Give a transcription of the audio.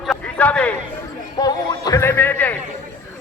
হিসাবে বহু ছেলে মেয়েদের।